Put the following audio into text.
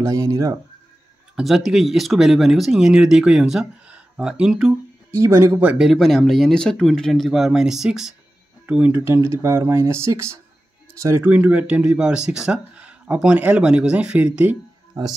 होला यहाँनिर जतिको यसको भ्यालु भनेको चाहिँ यहाँनिर दिएकै हुन्छ। इन्टु ई भनेको भ्यालु पनि हामीलाई यहाँनिर छ 2 into 10 to the power -6, 2 into 10 to the power -6, sorry, 2 into 10 to the power 6 छ। अपन एल भनेको चाहिँ फेरि त्यही।